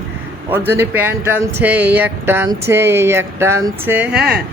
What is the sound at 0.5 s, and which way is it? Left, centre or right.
Speech, centre.